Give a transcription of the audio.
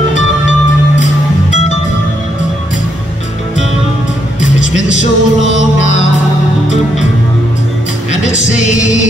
It's been so long now, and it seems.